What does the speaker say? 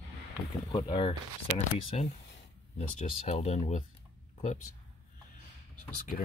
We can put our centerpiece in. And it's just held in with clips. So let's get